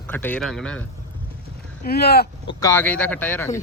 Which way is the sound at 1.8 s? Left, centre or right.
Left.